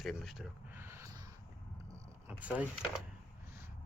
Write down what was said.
Рівно штирьок. А цей.